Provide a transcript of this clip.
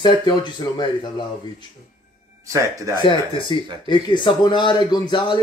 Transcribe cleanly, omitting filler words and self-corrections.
7 oggi se lo merita Vlahovic. 7 dai. 7 sì. 7, e che Saponara e Gonzalez.